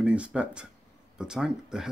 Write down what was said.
Going to inspect the tank, the